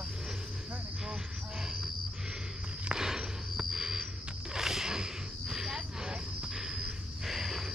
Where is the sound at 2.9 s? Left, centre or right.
Centre.